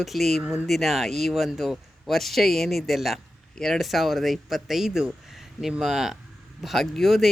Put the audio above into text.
ಮುಂದಿನ ಈ ಒಂದು ವರ್ಷ ಏನಿದೆಲ್ಲ 2025 ನಿಮ್ಮ ಭಾಗ್ಯೋದಯ.